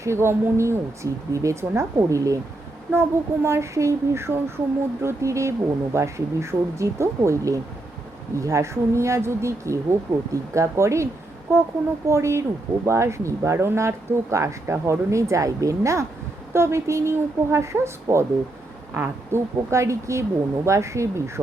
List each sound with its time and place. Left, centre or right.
0.0 s speech: right
2.9 s a woman's voice: right